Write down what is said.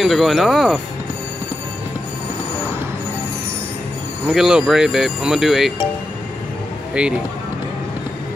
They're going off. I'm gonna get a little brave, babe. I'm gonna do 880.